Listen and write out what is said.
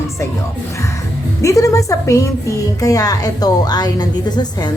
Sa iyo. Dito naman sa painting, kaya ito ay nandito sa center.